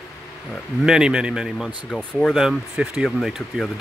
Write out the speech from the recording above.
many, many, many months ago for them. 50 of them they took the other